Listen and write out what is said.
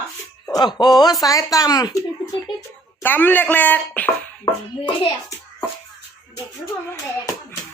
โอ้โห สายตำ ตำแหลกๆ